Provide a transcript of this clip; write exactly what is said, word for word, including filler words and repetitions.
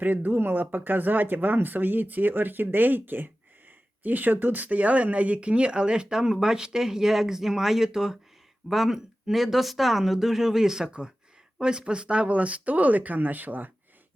Придумала показати вам свої ці орхідейки. Ті, що тут стояли на вікні, але ж там, бачите, я як знімаю, то вам не достану, дуже високо. Ось поставила столика, знайшла.